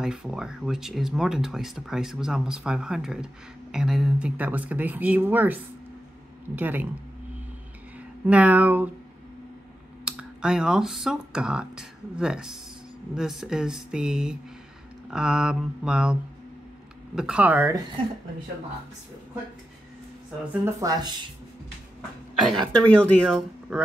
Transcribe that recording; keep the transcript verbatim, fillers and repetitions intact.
For, which is more than twice the price. It was almost five hundred, and I didn't think that was gonna be worth getting. Now, I also got this. This is the, um, well, the card. Let me show the box real quick. So it's in the flesh. I got the real deal.